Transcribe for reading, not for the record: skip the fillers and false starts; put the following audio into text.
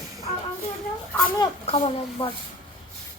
আমি খাবো বল।